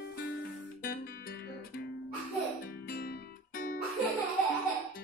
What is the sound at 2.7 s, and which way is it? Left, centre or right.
Music, left.